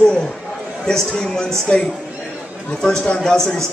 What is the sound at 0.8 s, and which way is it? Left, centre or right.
Speech, centre.